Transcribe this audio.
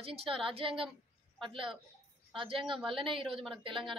రచించిన రాజ్యాంగం వల్లనే ఈరోజు మనకు తెలంగాణ.